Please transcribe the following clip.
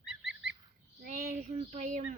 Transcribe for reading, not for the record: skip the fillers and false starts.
Nejum payım.